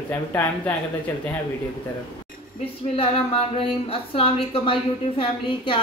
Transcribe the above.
Time ज़ाया करते चलते हैं वीडियो की तरफ। बिस्मिल्लाहिर्रहमानिर्रहीम। अस्सलाम वालेकुम my YouTube family, क्या।